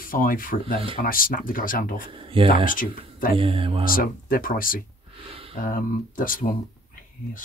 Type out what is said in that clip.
5 for it then, and I snapped the guy's hand off. Yeah. That was cheap then. Yeah, wow. So they're pricey. That's the one here.